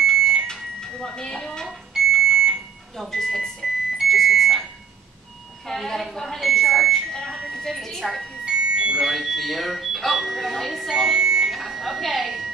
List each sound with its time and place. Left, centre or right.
0.0 s smoke detector: centre
0.5 s microwave oven: centre
1.7 s smoke detector: centre
3.1 s a woman's voice: centre
4.1 s smoke detector: centre
5.7 s a woman's voice: centre
7.1 s a woman's voice: centre
8.5 s fire alarm: centre
9.0 s speech: centre
10.9 s speech: centre
11.5 s music: centre